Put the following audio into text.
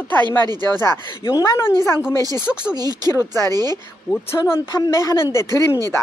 좋다 이 말이죠. 자, 6만원 이상 구매 시 쑥쑥 2kg짜리 5,000원 판매하는데 드립니다.